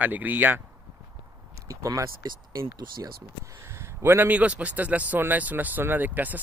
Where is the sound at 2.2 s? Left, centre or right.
Right.